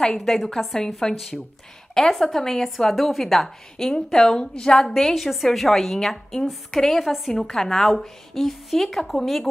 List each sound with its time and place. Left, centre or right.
0.0 s a woman's voice: centre
2.9 s a woman's voice: centre
3.7 s a woman's voice: centre
4.8 s a woman's voice: centre